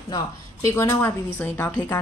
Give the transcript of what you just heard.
နော်။ ပေကွင်းနဲ့ဝိုက်ပြီးပြီဆိုရင် တောက်ထိပ်က